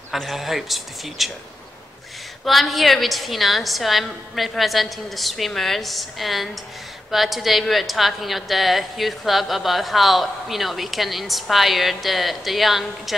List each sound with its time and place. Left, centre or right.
0.1 s a woman's voice: centre
2.4 s a woman's voice: centre